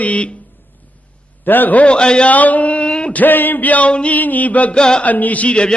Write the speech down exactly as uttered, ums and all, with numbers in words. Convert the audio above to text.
တခိုးအယောင်ထိန်ပြောင်ကြီးညီဘကအမည်ရှိတယ်ဗျ။